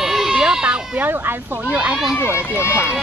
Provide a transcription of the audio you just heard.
不要用 iPhone，因为 iPhone 是我的电话。